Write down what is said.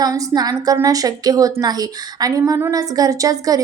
जाऊन स्नान करणं शक्य होत नाही आणि म्हणूनच घरच्याच घरी.